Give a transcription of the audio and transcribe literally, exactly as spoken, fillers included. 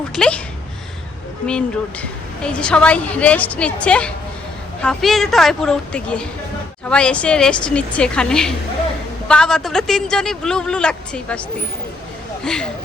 উঠলেই main road. এই যে সবাই রেস্ট নিচ্ছে, হাঁপিয়ে যেতে হয় পুরো উঠতে গিয়ে। সবাই এসে রেস্ট নিচ্ছে এখানে। বাবা, তোমরা তিনজনই ব্লু ব্লু লাগছে এই পাশ থেকে।